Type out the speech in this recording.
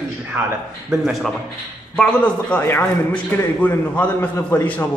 الحالة بالمشربه. بعض الأصدقاء يعاني من مشكلة، يقول انه هذا المخلف ظل يشرب.